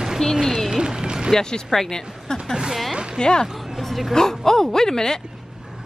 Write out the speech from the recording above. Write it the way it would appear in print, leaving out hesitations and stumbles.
Skinny. Yeah, she's pregnant. Again? Yeah. Is it a girl? Oh, wait a minute.